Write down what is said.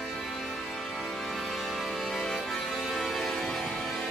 (no speech)